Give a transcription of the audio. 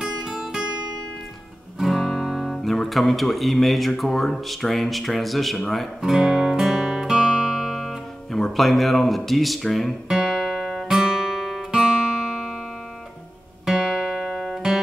And then we're coming to an E major chord, strange transition, right? And we're playing that on the D string.